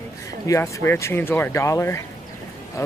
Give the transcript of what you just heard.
You got spare change or a dollar?